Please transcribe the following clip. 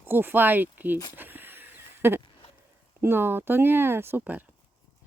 Kufajki. No, to nie, super.